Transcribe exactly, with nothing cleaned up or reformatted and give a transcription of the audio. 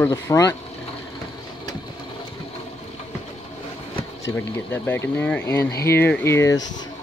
For the front. See if I can get that back in there. And here is